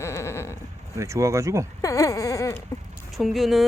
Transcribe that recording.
왜 좋아가지고? 종규는.